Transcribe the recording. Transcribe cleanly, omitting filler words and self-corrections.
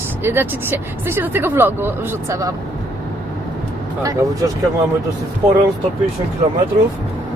Znaczy dzisiaj, w sensie do tego vlogu wrzucę wam. Tak, a wycieczkę mamy dosyć sporą, 150 km.